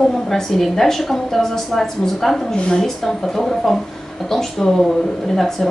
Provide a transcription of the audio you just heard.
Просили их дальше кому-то разослать, музыкантам, журналистам, фотографам, о том, что редакция.